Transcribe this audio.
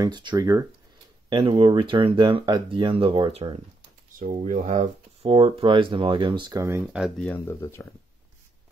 To trigger, and we'll return them at the end of our turn. So we'll have 4 Prized Amalgams coming at the end of the turn.